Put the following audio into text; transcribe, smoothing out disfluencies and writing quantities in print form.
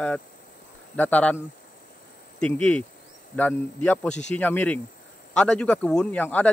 dataran tinggi dan dia posisinya miring. Ada juga kebun yang ada